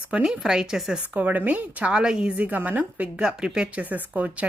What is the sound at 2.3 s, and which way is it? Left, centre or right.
A woman's voice, right.